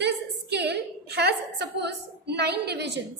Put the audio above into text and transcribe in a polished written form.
This scale has suppose 9 divisions.